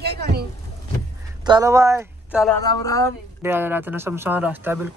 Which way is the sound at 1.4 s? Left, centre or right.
Centre.